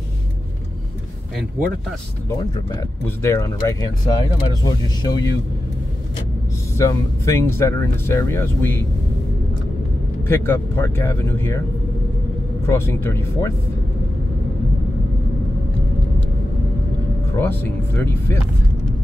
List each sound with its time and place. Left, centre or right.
2.2 s speech: centre
6.8 s speech: centre
10.2 s speech: centre
12.6 s speech: centre
17.4 s speech: centre